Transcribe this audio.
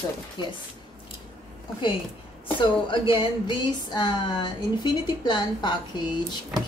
So yes. Okay. So again, this Infinity Plan package.